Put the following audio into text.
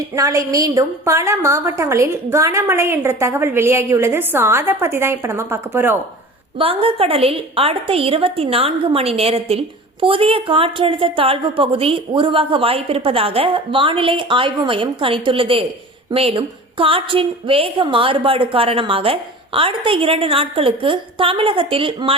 நாளை மீண்டும் பல மாவட்டங்களில் கனமழை என்ற தகவல் வெளியாகியுள்ளது. ஸோ அதை பத்தி தான் இப்ப நம்ம பார்க்க போறோம். வங்கக்கடலில் அடுத்த 24 மணி நேரத்தில் புதிய காற்றழுத்த தாழ்வு பகுதி உருவாக வாய்ப்பிருப்பதாக வானிலை ஆய்வு மையம் கணித்துள்ளது. மேலும் காற்றின் வேக மாறுபாடு காரணமாக அடுத்த 2 நாட்களுக்கு தமிழகத்தில்